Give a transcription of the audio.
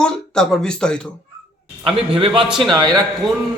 তারপর বিস্তারিত। আমি ভেবে পাচ্ছি না এরা কোন।